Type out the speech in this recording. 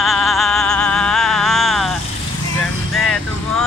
Sende.